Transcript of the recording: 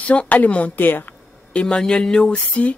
Alimentaire. Emmanuel Neossi,